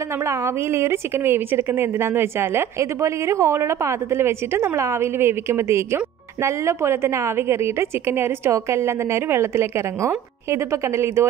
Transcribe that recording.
നമ്മൾ ആവിയിൽ ഈ ഒരു ചിക്കൻ വേവിച്ചെടുക്കുന്നത് എന്തിനാന്ന് വെച്ചാൽ ഇതുപോലെ ഈ ഒരു ഹോളുള്ള പാത്രത്തിൽ വെച്ചിട്ട് നമ്മൾ ആവിയിൽ വേവിക്കുമ്പോഴത്തേക്കും നല്ല പോലെ തന്നെ ആവി കയറിയിട്ട് ചിക്കന്റെ ഒരു സ്റ്റോക്കെല്ലാം തന്നെ ഒരു വെള്ളത്തിലേക്ക് ഇറങ്ങും. ഇതിപ്പോൾ കണ്ടില്ലേ, ഇതുപോലെ.